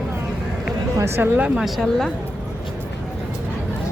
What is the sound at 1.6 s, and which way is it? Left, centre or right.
Speech, centre.